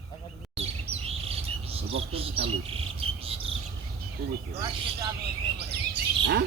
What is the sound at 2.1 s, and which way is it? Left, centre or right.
Bird, centre.